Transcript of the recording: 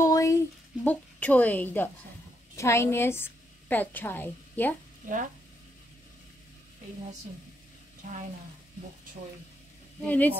Bok choy, the Chinese pechay. Yeah? Yeah. Famous in China, bok choy. And it's